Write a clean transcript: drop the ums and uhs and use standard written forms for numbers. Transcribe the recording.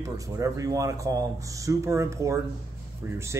Whatever you want to call them, super important for your safety.